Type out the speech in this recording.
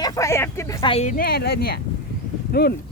มาแอบกินไข่แน่เลยเนี่ย นู่น